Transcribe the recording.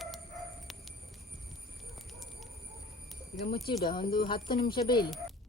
ಈಗ ಮುಚ್ಚಿಡುವ, ಒಂದು 10 ನಿಮಿಷ ಬೇಯಲಿ.